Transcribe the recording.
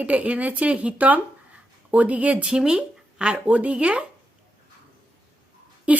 এটা এনেছে হিতম, ওদিকে ঝিমি আর ওদিকে।